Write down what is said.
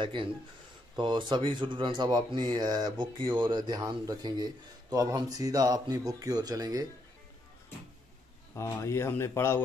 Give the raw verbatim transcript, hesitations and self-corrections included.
Second. तो सभी students अब अपनी बुक की ओर ध्यान रखेंगे। तो अब हम सीधा अपनी बुक की ओर चलेंगे। हाँ, ये हमने पढ़ा हुआ।